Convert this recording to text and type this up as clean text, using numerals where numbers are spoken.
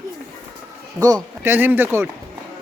Go, tell him the code.